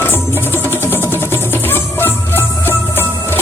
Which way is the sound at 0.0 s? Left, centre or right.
Left.